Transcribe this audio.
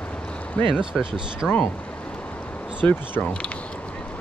Man, this fish is strong. Super strong.